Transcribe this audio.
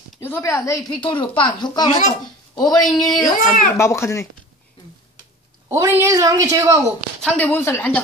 유토피아 레이 빅토리오 빵 효과 활동. 오버링 유닛. 아, 마법 카드네. 오버링 유닛을 한 개 제거하고 상대 몬스터를 한 장.